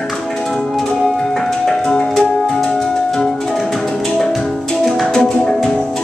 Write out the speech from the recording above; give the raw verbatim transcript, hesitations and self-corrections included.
(no speech)